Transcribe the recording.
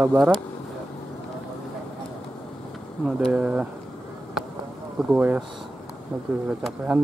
Barat. Ada pegoes lagi kecapean.